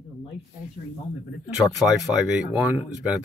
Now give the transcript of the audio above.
Truck 5581 has been at